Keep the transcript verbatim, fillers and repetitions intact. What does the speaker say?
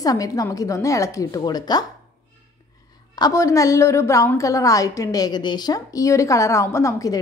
സമയത്ത് നമുക്കിതൊന്ന് ഇളക്കിയിട്ട് കൊടുക്കാം. അപ്പോൾ ഒരു നല്ലൊരു ബ്രൗൺ കളർ ആയിട്ടുണ്ട് ഏകദേശം. ഈ ഒരു കളറാകുമ്പോൾ നമുക്കിത്